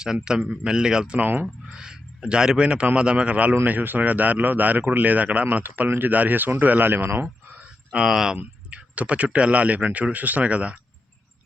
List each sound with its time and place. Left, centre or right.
0.0 s speech: centre
1.2 s speech: right
1.6 s speech: centre; by 7.1 s right
7.4 s a sound: right
8.0 s speech: centre
8.7 s speech: right